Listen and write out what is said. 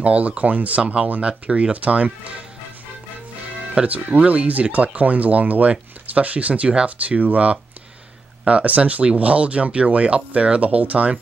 all the coins somehow in that period of time. But it's really easy to collect coins along the way, especially since you have to essentially wall jump your way up there the whole time.